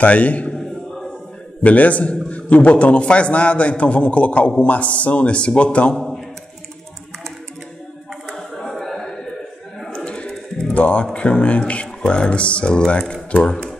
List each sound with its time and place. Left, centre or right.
0.0 s speech: left
1.6 s a man's voice: left
5.9 s a man's voice: centre
8.3 s a sound: centre
9.9 s a sound: centre
11.1 s speech: left